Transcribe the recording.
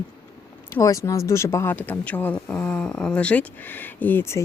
Ось у нас дуже багато там чого лежить. І це.